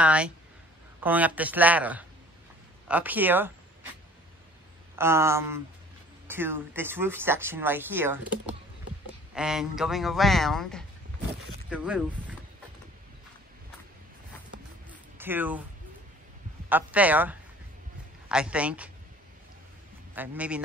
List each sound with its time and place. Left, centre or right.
0.0 s a woman's voice: centre
4.9 s speech: centre
14.9 s a sound: centre
16.6 s speech: centre
20.2 s speech: centre